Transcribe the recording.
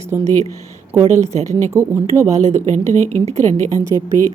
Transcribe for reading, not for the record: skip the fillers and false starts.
కోడలు శరణ్యకు ఒంట్లో బాలేదు, వెంటనే ఇంటికి రండి అని చెప్పి.